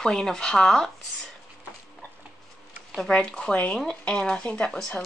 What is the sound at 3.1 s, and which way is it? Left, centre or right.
Speech, centre.